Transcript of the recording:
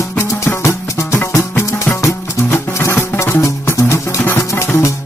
(no speech)